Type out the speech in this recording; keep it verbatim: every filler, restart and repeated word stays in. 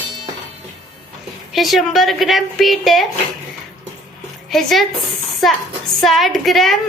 हे शंभर ग्रॅम पीठ आहे. ह्याच्यात सा साठ ग्रॅम.